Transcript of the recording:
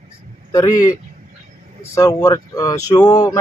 तरी सर वर शिव.